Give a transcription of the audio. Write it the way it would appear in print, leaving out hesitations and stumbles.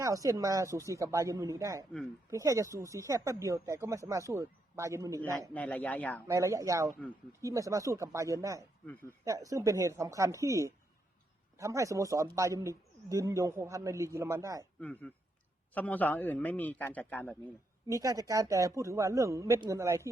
ก้าวเส้นมาสูสีกับบาเยิร์นมิวนิกได้ อืม เพียงแค่จะสูสีแค่แป๊บเดียวแต่ก็ไม่สามารถสู้บาเยิร์นมิวนิกได้ ในระยะยาว ในระยะยาว อืม ที่ไม่สามารถสู้กับบาเยิร์นได้ อืม และซึ่งเป็นเหตุสำคัญที่ทำให้สโมสรบาเยิร์นมิวนิกยืนยงคงกระพันในลีกเยอรมันได้ อืมสโมสรอื่นไม่มีการจัดการแบบนี้เลย มีการจัดการแต่พูดถึงว่าเรื่องเม็ดเงินอะไรที่